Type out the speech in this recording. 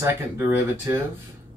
Second derivative.